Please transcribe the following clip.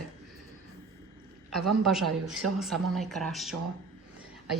А вам бажаю всього самого найкращого. А